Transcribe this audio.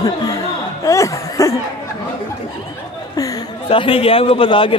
सारी गैंग को फंसा के।